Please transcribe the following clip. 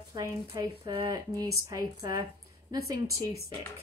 Plain paper, newspaper, nothing too thick.